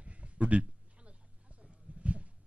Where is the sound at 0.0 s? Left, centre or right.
Right.